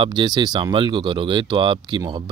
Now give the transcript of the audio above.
आप जैसे इस अमल को करोगे तो आपकी मोहब्बत।